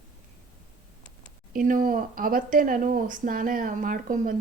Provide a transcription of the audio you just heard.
ಇನ್ನು ಅವತ್ತೇ ನಾನು ಸ್ನಾನ ಮಾಡ್ಕೊಂಬಂದು.